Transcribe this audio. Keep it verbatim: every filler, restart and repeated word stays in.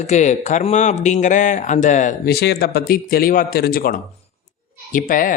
அதுக்கு கர்மா அப்படிங்கிற அந்த விஷயத்தை பற்றி தெளிவாக தெரிஞ்சுக்கணும். இப்போ.